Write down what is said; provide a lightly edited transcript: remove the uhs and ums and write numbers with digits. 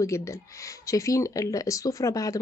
جدا. شايفين السفرة بعد.